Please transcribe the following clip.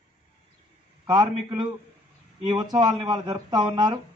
కార్మికులు ఈ ఉత్సవాల్ని వాళ్ళు జరుపుతూ ఉన్నారు.